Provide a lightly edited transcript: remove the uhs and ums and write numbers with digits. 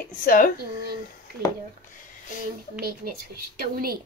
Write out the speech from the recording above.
So. And glitter and magnets which don't eat.